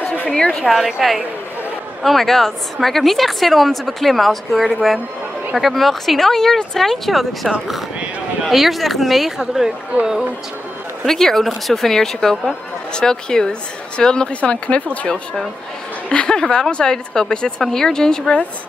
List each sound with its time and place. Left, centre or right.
0.3 s a sound: centre
0.7 s a woman's voice: centre
11.1 s speech: centre
16.1 s speech: centre